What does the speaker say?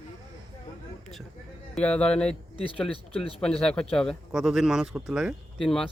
আচ্ছা। ধরেন এই 30 40 40 50 হাজার খরচা হবে। কতদিন মানুষ করতে লাগে? 3 মাস।